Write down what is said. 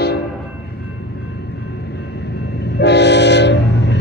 (no speech)